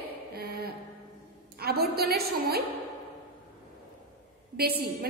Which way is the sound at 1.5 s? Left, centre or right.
Right.